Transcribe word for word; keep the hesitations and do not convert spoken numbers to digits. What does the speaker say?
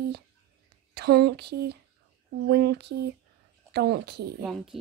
Tonky, Winky, Donkey. Wonky.